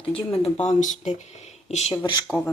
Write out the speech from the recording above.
Тоді ми додамо сюди іще вершкове.